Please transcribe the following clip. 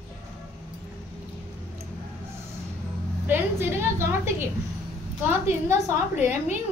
Friends இருங்க, கார்த்திக்கு கார்த்தி இருந்தால் சாப்பிடு. மீன்.